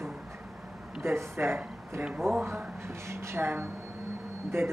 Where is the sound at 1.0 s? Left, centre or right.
Right.